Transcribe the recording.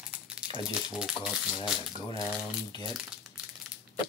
I just woke up and I had to go down, get.